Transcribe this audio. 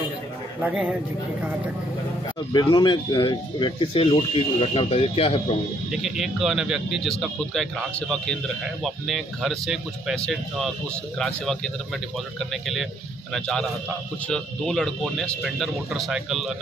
लगे हैं, देखिए कहाँ तक। बिरनो में व्यक्ति से लूट की घटना बताइए, क्या है प्रॉब्लम? देखिए, एक व्यक्ति जिसका खुद का एक ग्राहक सेवा केंद्र है, वो अपने घर से कुछ पैसे उस ग्राहक सेवा केंद्र में डिपॉजिट करने के लिए जा रहा था। कुछ दो लड़कों ने स्प्लेंडर मोटरसाइकिल।